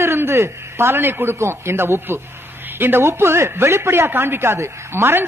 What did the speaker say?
இருந்து பலனை கொடுக்கும் இந்த உப்பு. இந்த உப்பு வெளிப்படையா காண்பிக்காது, மறைஞ்சு.